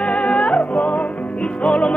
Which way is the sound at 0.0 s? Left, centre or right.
Left.